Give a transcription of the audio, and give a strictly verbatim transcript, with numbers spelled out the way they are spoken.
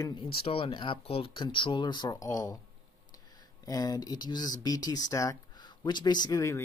Install an app called Controller for All, and it uses B T Stack, which basically